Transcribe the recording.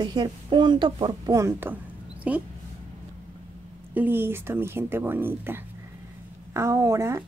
Tejer punto por punto, ¿sí? Listo, mi gente bonita. Ahora